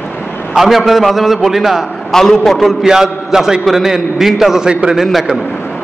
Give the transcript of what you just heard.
আমি আপনাদের মাঝে মাঝে বলি না, আলু পটল পেঁয়াজ যাচাই করে নেন, দিনটা যাচাই করে নেন না কেন?